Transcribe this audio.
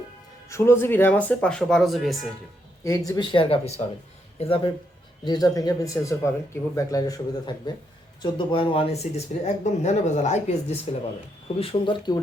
16 GB RAM আছে, 512 GB SSD, 8 GB share graphics পাবেন। এতে আপনি digital fingerprint sensor পাবেন, কিবোর্ড ব্যাকলাইটের সুবিধা থাকবে। 14.1 ইঞ্চি ডিসপ্লে, একদম ন্যানো বেজেল আইপিএস ডিসপ্লে পাবেন, খুবই সুন্দর কিউড।